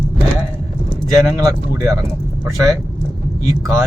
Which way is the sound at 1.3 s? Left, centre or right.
Centre.